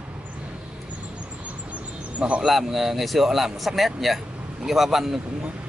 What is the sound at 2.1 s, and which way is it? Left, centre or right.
Speech, right.